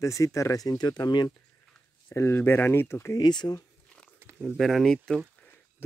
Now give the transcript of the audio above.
Cita resintió también el veranito que hizo. El veranito.